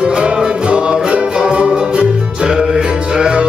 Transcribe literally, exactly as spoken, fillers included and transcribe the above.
Her ma and pa, telling tales.